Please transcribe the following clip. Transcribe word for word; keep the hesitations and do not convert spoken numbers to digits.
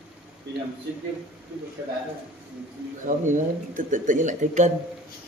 Không thì nó tự, tự, tự nhiên lại thấy cân.